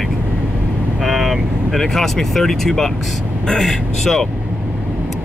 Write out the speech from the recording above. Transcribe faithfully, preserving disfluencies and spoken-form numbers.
Um, and it cost me thirty-two bucks. So.